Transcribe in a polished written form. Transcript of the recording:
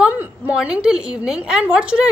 From morning till evening. And what should I